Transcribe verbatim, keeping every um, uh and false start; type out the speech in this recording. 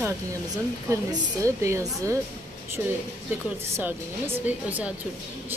Sardunyamızın kırmızısı, beyazı, şöyle dekoratif sardunyamız ve özel tür.